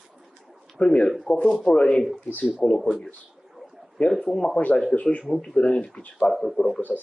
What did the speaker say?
Primeiro, qual foi o problema que se colocou nisso? Primeiro, foi uma quantidade de pessoas muito grande que de fato procurou um processo.